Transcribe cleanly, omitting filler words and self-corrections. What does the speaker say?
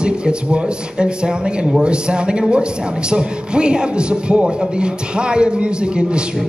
Gets worse and sounding and worse sounding and worse sounding. So we have the support of the entire music industry.